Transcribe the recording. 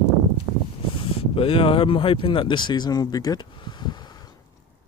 But yeah, I'm hoping that this season will be good.